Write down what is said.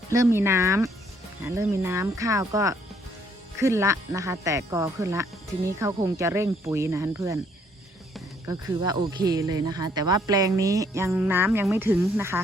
เริ่มมีน้ำ เริ่มมีน้ำข้าวก็ ขึ้นละนะคะ แต่กอขึ้นละ ทีนี้เขาคงจะเร่งปุ๋ยนะเพื่อน ก็คือว่าโอเคเลยนะคะ แต่ว่าแปลงนี้ยังน้ำยังไม่ถึงนะคะ